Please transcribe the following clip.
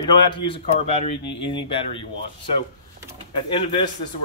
You don't have to use a car battery, you can use any battery you want. So at the end of this, this is